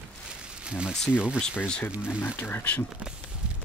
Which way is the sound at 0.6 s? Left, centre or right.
Centre.